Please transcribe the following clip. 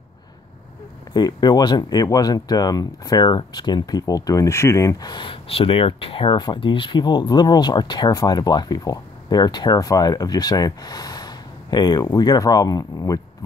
It wasn't fair-skinned people doing the shooting, so they are terrified. These people, liberals, are terrified of black people. They are terrified of just saying, hey, we got a problem with